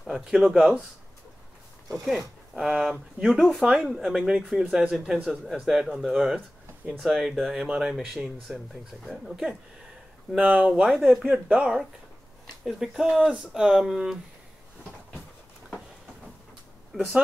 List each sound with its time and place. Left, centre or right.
0.3 s speech: centre
1.9 s speech: centre
3.3 s speech: centre
3.6 s speech: centre
10.4 s speech: centre
10.7 s speech: centre
11.5 s speech: centre
16.9 s speech: centre